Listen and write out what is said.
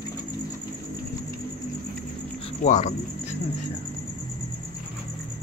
Wareg.